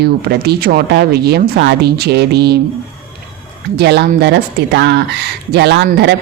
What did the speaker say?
ప్రతి చోట విజయం సాధించేది. జలంధర స్థిత జలాంధర.